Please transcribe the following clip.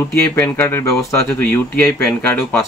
UTI pan কার্ডের ব্যবস্থা আছে, তো ইউটিআই প্যান কার্ডেও 5